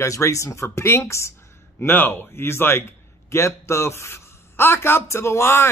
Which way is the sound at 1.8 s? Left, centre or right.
Left.